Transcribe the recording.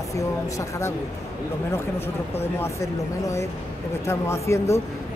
Saharaui. Lo menos que nosotros podemos hacer, lo menos es lo que estamos haciendo.